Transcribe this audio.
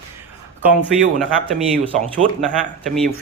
กล่องฟิวส์นะครับจะมีอยู่ 2 ชุดนะฮะจะมี